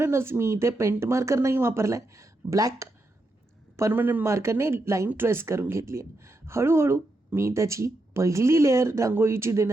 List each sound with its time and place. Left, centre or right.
0.0 s speech: right
3.9 s speech: right